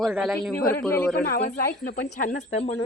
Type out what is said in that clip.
ओरडायला लागली, भरपूर ओरडते. पण आवाज ऐकणं पण छान नसतं म्हणून.